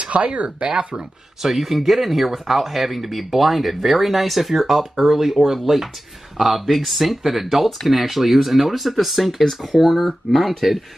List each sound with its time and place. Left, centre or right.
0.0 s speech: right
1.4 s speech: centre